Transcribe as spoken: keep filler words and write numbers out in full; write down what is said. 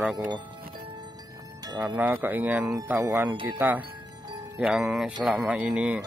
Karena keingintahuan kita yang selama ini.